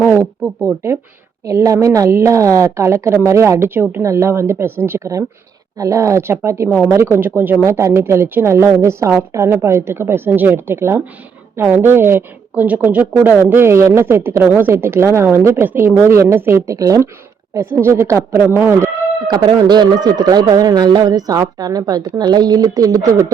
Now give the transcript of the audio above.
உப்பு போட்டு எல்லாமே நல்லா கலக்கிற மாதிரி அடித்து விட்டு நல்லா வந்து பிசைஞ்சுக்கிறேன். நல்லா சப்பாத்தி மாவு மாதிரி கொஞ்சம் கொஞ்சமாக தண்ணி தெளித்து நல்லா வந்து சாஃப்டான பதத்துக்கு பிசைஞ்சு எடுத்துக்கலாம். நான் வந்து கொஞ்சம் கொஞ்சம் கூட வந்து எண்ணெய் சேர்த்துக்கிறவங்க சேர்த்துக்கலாம். நான் வந்து பிசையும் போது எண்ணெய் சேர்த்துக்கல. பிசைஞ்சதுக்கு அப்புறமா வந்து எண்ணெய் சேர்த்துக்கலாம். இப்போ வந்து நல்லா வந்து சாஃப்டான பதத்துக்கு நல்லா இழுத்து இழுத்து விட்டு.